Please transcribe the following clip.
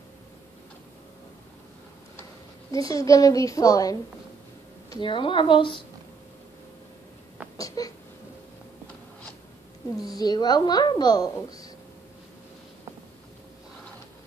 This is gonna be fun. 0 marbles. 0 marbles.